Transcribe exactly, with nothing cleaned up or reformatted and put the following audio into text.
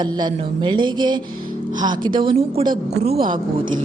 ಕಲ್ಲನ್ನು ಮೆಳೆಗೆ ಹಾಕಿದವನೂ ಕೂಡ ಗುರುವಾಗುವುದಿಲ್ಲ.